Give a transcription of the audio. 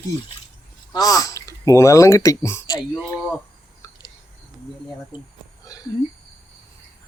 ആ. മൂന്നാലെണ്ണം കിട്ടി. അയ്യോ.